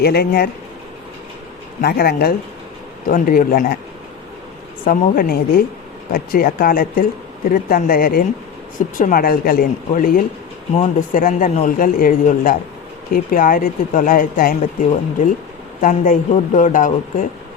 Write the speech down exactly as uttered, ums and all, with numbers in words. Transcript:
இளைஞர் நகரங்கள் தோன்றியுள்ளன. சமூக நீதி பற்றி அக்காலத்தில் திருத்தந்தையரின் சுற்றுமடல்களின் ஒளியில் மூன்று சிறந்த நூல்கள் எழுதியுள்ளார். கிபி ஆயிரத்தி தொள்ளாயிரத்தி ஐம்பத்தி ஒன்றில் தந்தை ஹூர்டோடாவுக்கு.